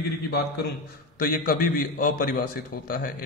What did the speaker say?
Degree की बात करूं तो ये कभी भी अपरिभाषित होता है।